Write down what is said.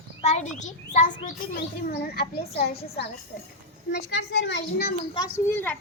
पारडीची सांस्कृतिक मंत्री म्हणून आपले सहर्ष स्वागत करते. नमस्कार सर, माझे नाव ममता सुनील.